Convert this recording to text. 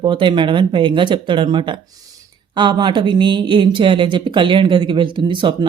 పోతాయి మేడం అని భయంగా చెప్తాడనమాట. ఆ మాట విని ఏం చేయాలి అని చెప్పి కళ్యాణ్ గదికి వెళ్తుంది స్వప్న.